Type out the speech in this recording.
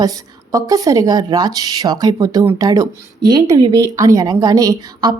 ఒక్కసారిగా రాజ్ షాక్ అయిపోతూ ఉంటాడు. ఏంటి ఇవి అని అనగానే ఆ